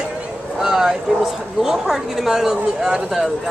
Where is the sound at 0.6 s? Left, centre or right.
Centre.